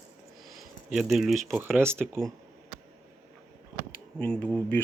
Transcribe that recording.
Я дивлюсь по хрестику. Він був більш.